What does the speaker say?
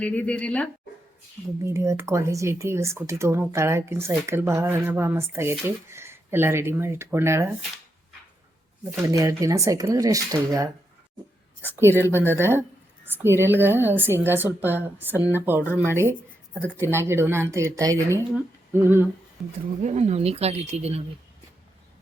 Ready ಇದೀರಿಲ್ಲ? ಬೊಬ್ಬಿ ಇವತ್ತು college ಐತಿ. ಇವತ್ತು ಸ್ಕೂಟಿ ತೊಗೊಂಡು ಹೋಗ್ತಾಳ. ಆಕಿನ ಸೈಕಲ್ ಭಾಳ ಅಂದ್ರೆ ಭಾಳ ಮಸ್ತ್ ಆಗೈತಿ. ಎಲ್ಲ ರೆಡಿ ಮಾಡಿ ಇಟ್ಕೊಂಡಾಳ. ಮತ್ತು ಒಂದು 2 ದಿನ ಸೈಕಲ್ ರೆಸ್ಟ್. ಈಗ ಸ್ಕ್ವಿರಲ್ ಬಂದದ. ಸ್ಕ್ವಿರಲ್ಗೆ ಶೇಂಗಾ ಸ್ವಲ್ಪ ಸಣ್ಣ ಪೌಡ್ರ್ ಮಾಡಿ ಅದಕ್ಕೆ ತಿನ್ನಾಕ ಇಡೋಣ ಅಂತ ಇಡ್ತಾ ಇದ್ದೀನಿ. ಅದ್ರೊಳಗೆ ನವನಿ ಕಾಳು ಇಟ್ಟಿದ್ದೀನಿ ನೋಡಿ.